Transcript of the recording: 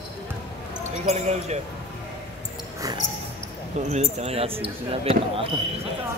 0颗0颗血。我没讲到牙齿，现在被打。